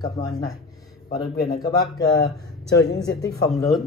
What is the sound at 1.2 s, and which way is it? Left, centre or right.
Speech, centre.